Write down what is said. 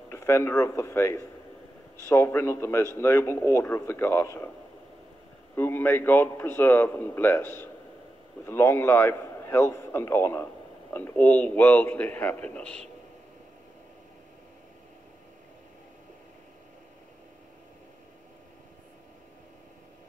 Defender of the Faith, Sovereign of the Most Noble Order of the Garter, whom may God preserve and bless with long life, health and honor, and all worldly happiness.